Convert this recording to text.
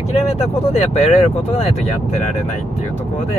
諦めたことでやっぱ得られることがないとやってられないっていうところで。